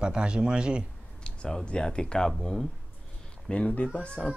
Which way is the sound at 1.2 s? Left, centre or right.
Centre.